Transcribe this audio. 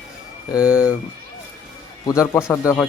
পূজার প্রসাদ দেওয়া হয়।